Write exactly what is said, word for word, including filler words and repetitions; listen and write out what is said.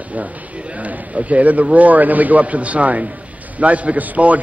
Yeah. Okay, then the roar, and then we go up to the sign. Nice, make a small.